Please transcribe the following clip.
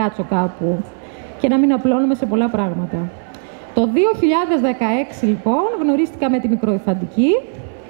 Κάτσω κάπου και να μην απλώνομαι σε πολλά πράγματα. Το 2016 λοιπόν γνωρίστηκα με τη μικροϊφαντική.